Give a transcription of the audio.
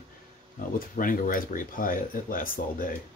With running a Raspberry Pi, it lasts all day.